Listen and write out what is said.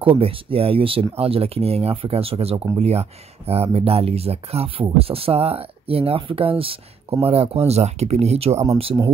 Kombe ya USM Alger, lakini Young Africans wakaweza kukumbulia medali za kafu. Sasa Young Africans kwa mara ya kwanza kipindi hicho ama msimu huu.